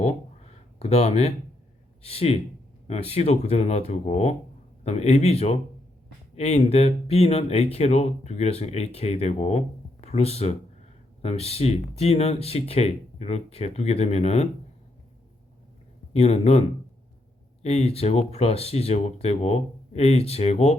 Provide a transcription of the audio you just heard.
그 다음에 C도 그대로 놔두고 그 다음에 AB죠. A인데 B는 AK로 두 개를 했으니까 AK 되고 플러스 그 다음에 C, D는 CK 이렇게 두게 되면은 이거는 A 제곱 플러스 C 제곱 되고 A 제곱.